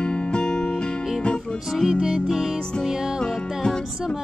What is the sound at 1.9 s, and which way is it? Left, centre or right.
Music, centre.